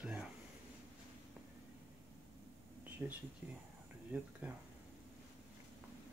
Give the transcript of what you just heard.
Часики, розетка.